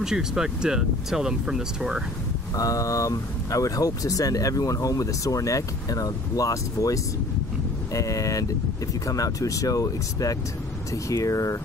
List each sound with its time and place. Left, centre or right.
0.0 s speech: centre
2.5 s speech: left